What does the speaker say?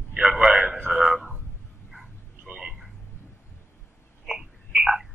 Yeah, go ahead, Tony.